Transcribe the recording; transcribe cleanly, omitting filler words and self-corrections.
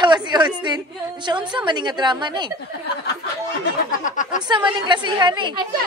Si Austin. Siya, unsa man ni nga drama ni? Unsa man ning klasihan ni?